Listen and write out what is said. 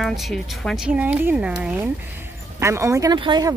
To $20.99. I'm only going to probably have